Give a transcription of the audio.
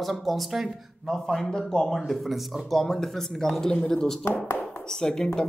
Some constant. Now find the common difference, और common difference निकालने के लिए मेरे दोस्तों सेकंड टर्म।